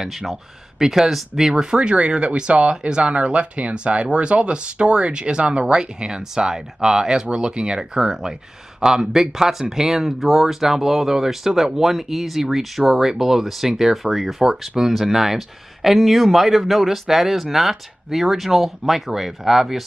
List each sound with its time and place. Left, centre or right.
0.7 s speech: centre